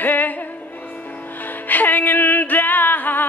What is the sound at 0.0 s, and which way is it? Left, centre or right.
Music, left.